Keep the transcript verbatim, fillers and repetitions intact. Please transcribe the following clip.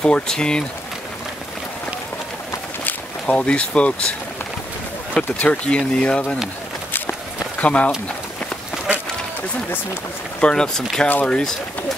fourteen. All these folks put the turkey in the oven and come out and burn up some calories.